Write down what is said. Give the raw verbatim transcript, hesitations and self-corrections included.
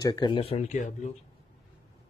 Check कर लें front के आप लोग।